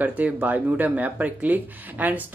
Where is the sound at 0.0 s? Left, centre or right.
Right.